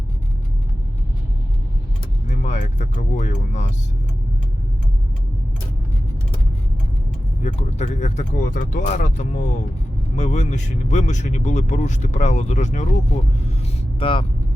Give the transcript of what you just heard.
Немає як такової у нас як такого тротуару, тому ми вимушені були порушити правила дорожнього руху та